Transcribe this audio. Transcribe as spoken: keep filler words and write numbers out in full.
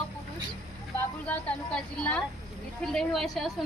पुरुष, बाबुळगाव, तालुका जिल्हा येथील रहिवासी असून.